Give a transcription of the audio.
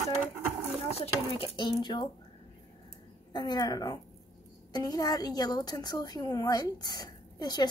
Sorry. You can also try to make an angel. I mean, I don't know. And you can add a yellow tinsel if you want. It's just